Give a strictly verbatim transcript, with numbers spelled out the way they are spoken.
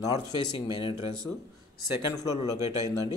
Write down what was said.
North facing main entrance, second ఫ్లోర్లో locate అయిందండి.